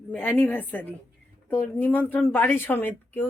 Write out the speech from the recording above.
Anniversary, তো নিমন্ত্রণ বাড়ি সমেত কেউ।